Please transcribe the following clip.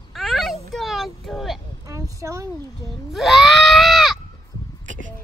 I'm gonna do it. I'm showing you, Jaden.